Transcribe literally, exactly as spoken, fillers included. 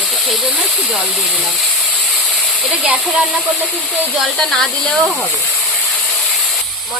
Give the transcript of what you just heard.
তো সেই জন্য একটু জল দিয়ে দিলাম। এটা গ্যাসে রান্না করলে কিন্তু এই জলটা না দিলেও হবে।